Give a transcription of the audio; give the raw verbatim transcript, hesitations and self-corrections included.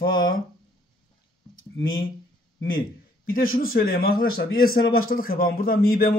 Fa, mi, mi. Bir de şunu söyleyeyim arkadaşlar. Bir esere başladık ya, burada mi bemol.